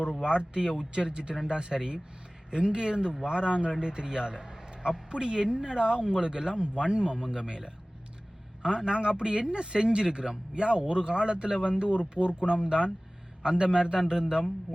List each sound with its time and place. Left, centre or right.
0.3 s a man's voice: right